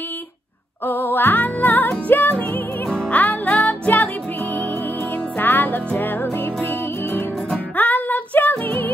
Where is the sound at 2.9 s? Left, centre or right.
Centre; by 7.3 s left.